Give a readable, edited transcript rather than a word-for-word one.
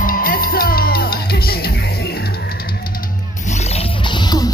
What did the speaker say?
Eso.